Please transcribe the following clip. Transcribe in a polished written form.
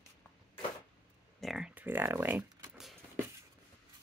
There, threw that away.